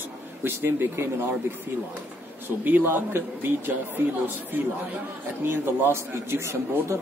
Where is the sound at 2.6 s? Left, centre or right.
Right.